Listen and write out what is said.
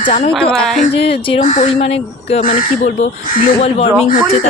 জানোই তো এখন যে যেরম পরিমাণে মানে কি বলবো গ্লোবাল ওয়ার্মিং হচ্ছে।